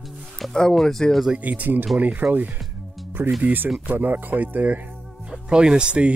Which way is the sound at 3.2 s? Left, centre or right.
Right.